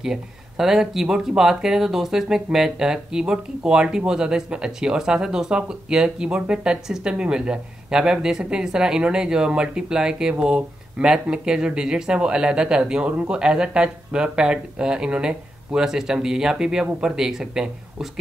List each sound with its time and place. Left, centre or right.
0.0 s speech: centre